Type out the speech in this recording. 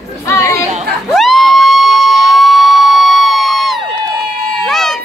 Hi.